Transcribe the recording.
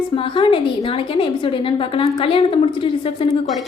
மகாநதி நாளைக்கான எபிசோடு என்னன்னு பார்க்கலாம். கல்யாணத்தை முடிச்சுட்டு ரிசப்ஷனுக்கு.